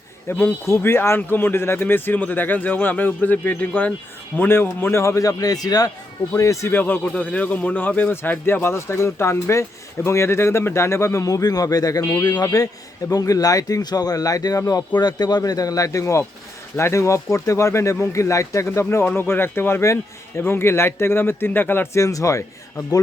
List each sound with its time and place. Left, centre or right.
0.3 s a man's voice: left
4.4 s a man's voice: left
6.7 s a man's voice: left
22.0 s speech: left